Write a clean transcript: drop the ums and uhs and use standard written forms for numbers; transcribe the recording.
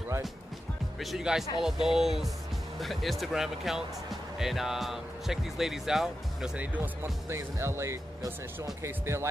Right? Make sure you guys follow those Instagram accounts and check these ladies out. You know what I'm saying? They're doing some wonderful things in LA. You know what I'm saying? Showing case their life.